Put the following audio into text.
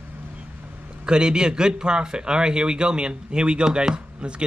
Could it be a good profit? All right, here we go, man. Here we go, guys. Let's get